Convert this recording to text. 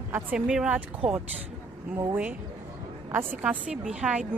At Emirate Court, Mowe. As you can see behind